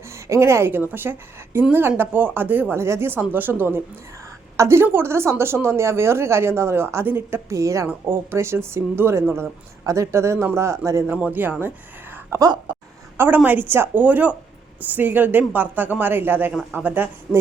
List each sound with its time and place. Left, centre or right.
0.3 s speech: right
2.7 s speech: right
4.5 s speech: right
7.5 s a woman's voice: right
8.0 s speech: right
9.8 s a woman's voice: right
11.0 s a woman's voice: right
12.3 s speech: right
13.1 s a woman's voice: right